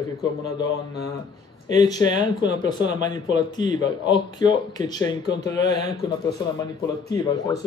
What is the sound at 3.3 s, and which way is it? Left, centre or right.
A man's voice, centre.